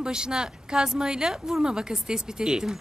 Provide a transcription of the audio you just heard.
Başına kazmayla vurma vakası tespit ettim.